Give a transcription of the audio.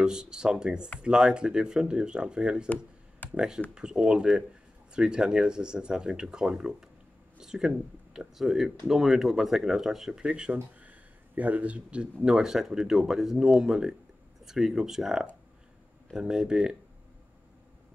Use something slightly different. They use alpha helices and actually put all the 310 helices and something to coil group. So you can. So if normally we talk about secondary structure prediction, you have to know exactly what to do, but it's normally three groups you have, and maybe.